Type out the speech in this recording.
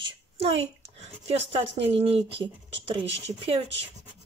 No i dwie ostatnie linijki, 45.